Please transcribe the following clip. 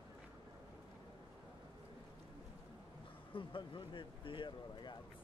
Ma non è vero, ragazzi.